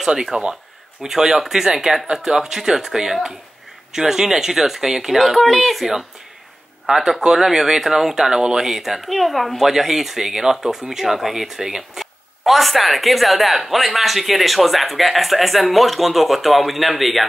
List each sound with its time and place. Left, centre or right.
0.0 s a woman's voice: centre